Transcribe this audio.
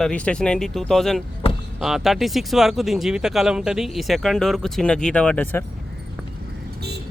Registration అయింది. 2036 వరకు దీని జీవితకాలం ఉంటుంది. ఈ సెకండ్ డోర్కు చిన్న గీత పడ్డది సార్.